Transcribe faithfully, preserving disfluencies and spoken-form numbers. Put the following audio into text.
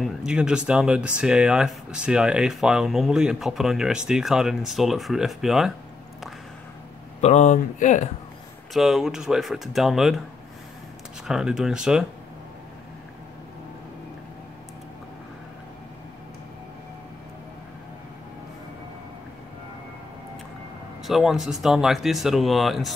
You can just download the C A I, C I A file normally and pop it on your S D card and install it through F B I. But um, yeah, so we'll just wait for it to download. It's currently doing so. So once it's done like this, it'll uh, install.